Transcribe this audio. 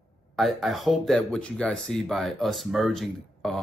I hope that what you guys see by us merging